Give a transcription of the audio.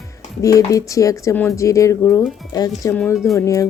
দিয়ে দিচ্ছি 1 চামচ জিরের গুঁড়ো, 1 চামচ ধনিয়া।